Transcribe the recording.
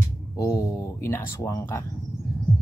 O inaaswang ka?